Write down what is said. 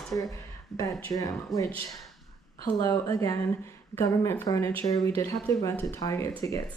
Bedroom, which, hello again, government furniture. We did have to run to Target to get